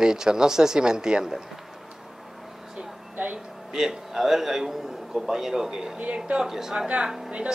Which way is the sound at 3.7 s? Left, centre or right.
Centre.